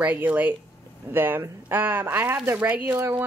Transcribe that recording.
Regulate them. I have the regular one.